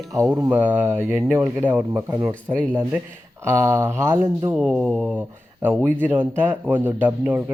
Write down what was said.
ಅವ್ರ ಎಣ್ಣೆ ಒಳಗಡೆ ಅವ್ರ ಮುಖ ನೋಡಿಸ್ತಾರೆ. ಇಲ್ಲಾಂದರೆ ಆ ಹಾಲಂದು ಉಯ್ದಿರೋವಂಥ ಒಂದು ಡಬ್ನೊಳಗಡೆ.